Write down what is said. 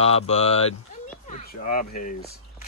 Job, bud. Good job, Hayes.